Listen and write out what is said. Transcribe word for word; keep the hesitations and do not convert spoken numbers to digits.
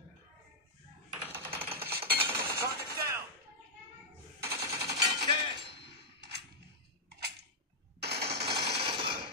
Target down! Dead!